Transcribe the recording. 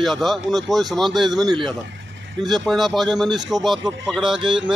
लिया था, उन्हें कोई सामान दहेज में नहीं लिया था। इनसे परिणाम आगे मैंने इसको बात को पकड़ा कि मैं।